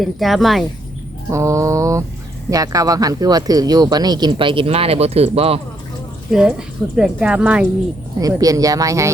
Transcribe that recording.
ลี่ยนยาใหม่ โอ้ ยาเก่าบางหันคือว่าถืกอยู่ บัดนี้กินไปกินมาได้บ่ถืกบ่ เปลี่ยนยาใหม่อีก อันนี้เปลี่ยนยาใหม่ให้